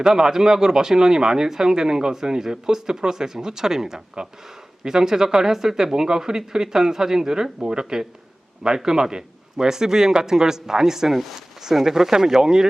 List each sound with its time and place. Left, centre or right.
0.0 s speech: centre
11.1 s speech: centre
11.3 s speech: centre